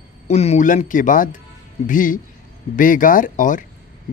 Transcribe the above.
उन्मूलन के बाद भी बेगार और।